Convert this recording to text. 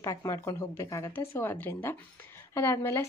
Pack ಮಾಡ್ಕೊಂಡು ಹೋಗಬೇಕಾಗತ್ತೆ. So ಅದರಿಂದ ಅದಾದಮೇಲೆ.